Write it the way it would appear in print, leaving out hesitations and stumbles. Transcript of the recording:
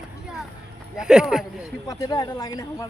সিপাতেরা এটা লাগে না আমার।